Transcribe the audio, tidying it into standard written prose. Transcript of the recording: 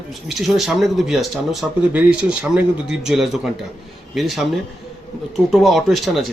স্টেশনের সামনে কিন্তু ভিয়াস 4 নম্বর সাবকোতে বেরিয়ে স্টেশনের সামনে কিন্তু দীপ জুয়েলার্স দোকানটা, বেরিয়ে সামনে টোটো বা অটো স্ট্যান্ড আছে।